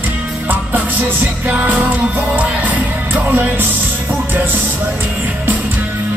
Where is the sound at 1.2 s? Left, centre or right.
Right.